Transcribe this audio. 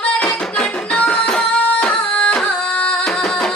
കണ്ണാ.